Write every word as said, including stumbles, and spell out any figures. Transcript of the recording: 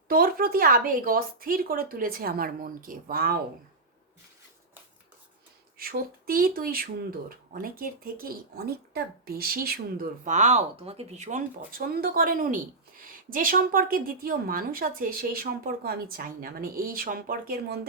তোর প্রতি আবেগ অস্থির করে তুলেছে আমার মনকে। ওয়াও, সত্যিই তুই সুন্দর, অনেকের থেকেই অনেকটা বেশি সুন্দর। ওয়াও, তোমাকে ভীষণ পছন্দ করেন উনি। যে সম্পর্কে দ্বিতীয় মানুষ আছে সেই সম্পর্ক আমি চাই না। মানে এই সম্পর্কের মধ্যে।